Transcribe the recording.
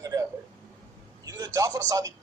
கிடையாது. இந்த ஜாஃபர் சாதிக்.